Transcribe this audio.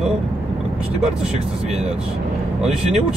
No, już nie bardzo się chce zmieniać. Oni się nie uczą.